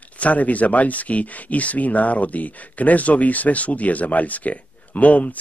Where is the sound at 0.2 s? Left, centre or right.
Left.